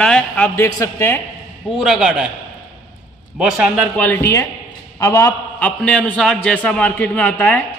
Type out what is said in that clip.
है, आप देख सकते हैं पूरा गाढ़ा है, बहुत शानदार क्वालिटी है। अब आप अपने अनुसार जैसा मार्केट में आता है।